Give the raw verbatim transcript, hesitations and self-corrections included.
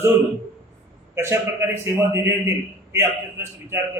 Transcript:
अजून कशा प्रकारे सेवा देण्यात येईल हे आमचे ट्रस्ट विचार करत.